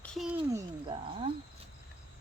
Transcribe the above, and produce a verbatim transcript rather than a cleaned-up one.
킹인가?